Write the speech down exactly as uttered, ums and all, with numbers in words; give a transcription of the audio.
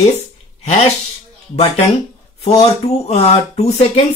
Hash button for two, uh, two seconds.